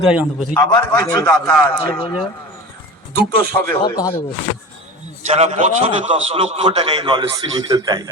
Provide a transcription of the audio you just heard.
আবার কিছু দাতা আছে, দুটো সবে যারা বছরে 10 লক্ষ টাকা এই নলেজ সিটিতে দেয়।